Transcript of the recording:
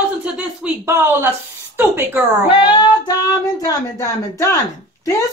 Into this week's bowl of stupid girl. Well, Diamond, Diamond, Diamond, Diamond. This